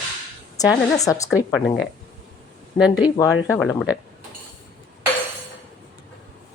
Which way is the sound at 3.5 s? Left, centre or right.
Centre.